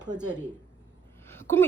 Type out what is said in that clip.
퍼즐이. 그럼.